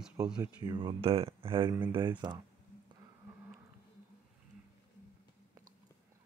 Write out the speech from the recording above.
Dispositivo Redmi 10A.